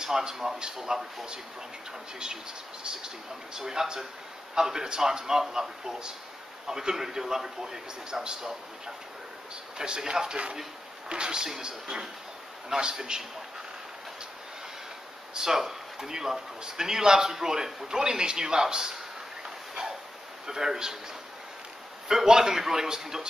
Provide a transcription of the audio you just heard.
Time to mark these full lab reports, even for 122 students as opposed to 1,600. So we had to have a bit of time to mark the lab reports, and we couldn't really do a lab report here because the exams start the week after, whatever it is. Okay, so you have to, this was seen as a nice finishing point. So, the new lab course. The new labs we brought in. We brought in these new labs for various reasons. But one of them we brought in was conducted